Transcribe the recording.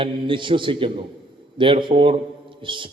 നിശ്വസിക്കുന്നു. Therefore.